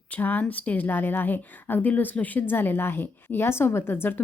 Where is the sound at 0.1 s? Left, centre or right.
Left.